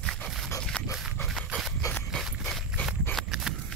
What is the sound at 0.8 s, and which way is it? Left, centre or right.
Dog, centre.